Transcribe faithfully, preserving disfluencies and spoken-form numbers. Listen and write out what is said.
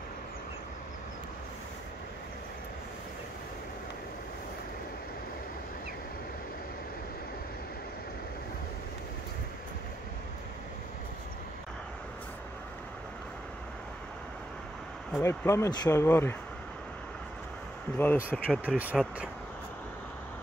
Ovaj plamen će da gori dvadeset četiri sata.